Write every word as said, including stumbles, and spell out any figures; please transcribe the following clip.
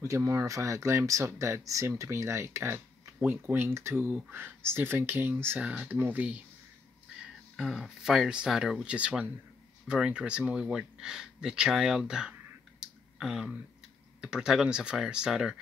We get more of a glimpse of that seemed to be like a wink wink to Stephen King's uh, the movie uh, Firestarter, which is one very interesting movie where the child, um, the protagonist of Firestarter,